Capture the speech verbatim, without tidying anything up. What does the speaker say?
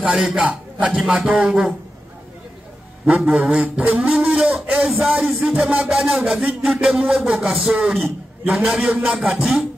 Kaleka kati matongo. Buddu ewedde. Ennimiro ezaali zitemagana nga zijjudde muwogo, kasooli, byonna byonna kati.